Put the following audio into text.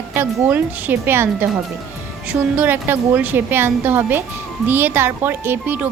একটা গোল শেপে আনতে হবে, সুন্দর একটা গোল শেপে আনতে হবে। দিয়ে তারপর এপিট।